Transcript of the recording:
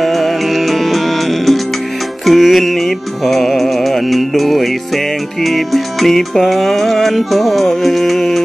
น คืนนิพพานด้วยแสงทิพย์นิพพานพ่อเอ๋